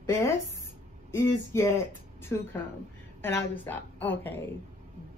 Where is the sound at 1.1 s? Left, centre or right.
Centre.